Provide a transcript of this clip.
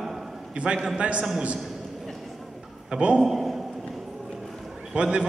E vai cantar essa música. Tá bom? Pode levantar.